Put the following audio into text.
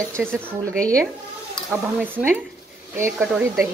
अच्छे से फूल गई है। अब हम इसमें एक कटोरी दही।